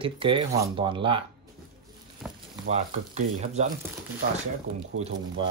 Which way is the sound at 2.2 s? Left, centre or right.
Centre.